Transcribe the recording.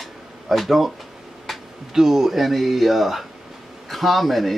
I don't do any commenting.